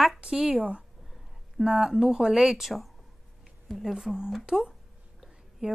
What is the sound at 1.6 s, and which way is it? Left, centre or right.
Speech, centre.